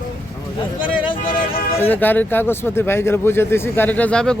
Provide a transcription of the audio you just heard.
এই যে গাড়ির কাগজপাতি বাইকের বুঝে দিয়েছি, গাড়িটা যাবে।